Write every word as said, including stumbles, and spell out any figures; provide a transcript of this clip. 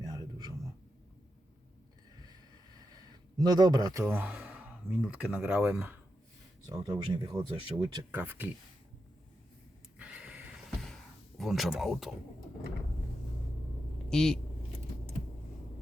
Miarę dużo ma. No dobra, to minutkę nagrałem. Z auta już nie wychodzę, jeszcze łyczek kawki. Włączam auto. I.